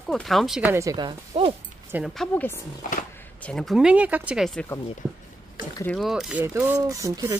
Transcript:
꼭 다음 시간에 제가 꼭 쟤는 파보겠습니다. 쟤는 분명히 깍지가 있을 겁니다. 자, 그리고 얘도 분키를.